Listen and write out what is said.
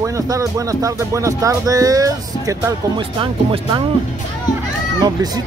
Buenas tardes, buenas tardes, buenas tardes. ¿Qué tal? ¿Cómo están? ¿Cómo están? Nos visita.